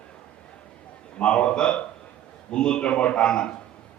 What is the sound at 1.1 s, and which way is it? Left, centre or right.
A man's voice, left.